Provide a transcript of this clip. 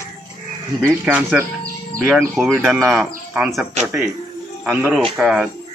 Beat cancer beyond Covid అన్న concept తోటి అందరూ ఒక